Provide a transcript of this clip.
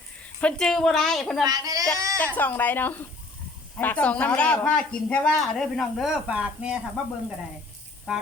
เพิ่นจื้อบ่ได้เพิ่นว่าจักส่องใดเนาะ ให้ ฝากส่องน้ำแน่ สาวพากินแค่ว่าเด้อพี่น้องเด้อฝากแน่ถ้ามาเบิ่งก็ได้ฝาก